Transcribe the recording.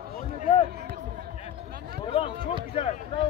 Oyna gel. Devam, çok güzel. Bravo.